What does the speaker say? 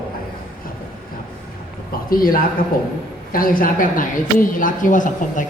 ไปครับ ครับผมครับต่อที่ยีราฟครับผม การศึกษาแบบไหนที่ยีราฟคิดว่าสังคมไทย